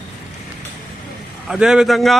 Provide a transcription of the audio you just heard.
అదేవిధంగా.